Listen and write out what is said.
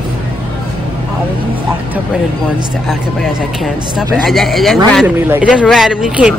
All of these octobreaded ones to act up, guys. I can't stop it. Randomly, like it just randomly came.